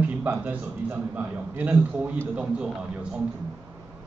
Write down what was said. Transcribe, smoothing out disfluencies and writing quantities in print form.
平板在手机上没办法用，因为那个拖曳的动作啊有冲突。